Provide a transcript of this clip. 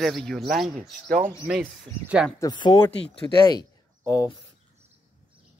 Whatever your language, don't miss chapter 40 today of